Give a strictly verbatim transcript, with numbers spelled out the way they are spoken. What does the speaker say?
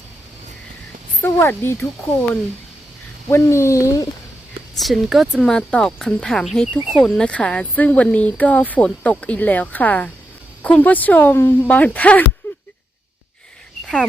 สวัสดีทุกคน วันนี้ฉันก็จะมาตอบคำถามให้ทุกคนนะคะ ซึ่งวันนี้ก็ฝนตกอีกแล้วค่ะ คุณผู้ชมบางท่าน ถาม